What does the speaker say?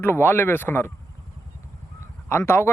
వాళ్ళే వేసుకున్నారు. అంత అవకాశం.